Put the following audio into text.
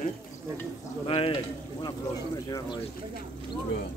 Wana.